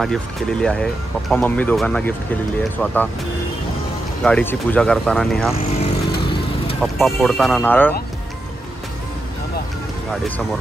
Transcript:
Gift केलेली आहे, papa mummy दोघांना गिफ्ट केलेली आहे. सो आता गाडीची पूजा करताना नेहा, पप्पा फोडताना नारळ, गाडी समोर.